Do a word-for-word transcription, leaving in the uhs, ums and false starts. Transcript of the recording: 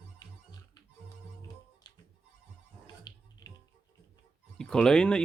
I kolejny.